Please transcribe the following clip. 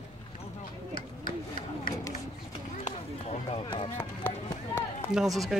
What the hell's this guy?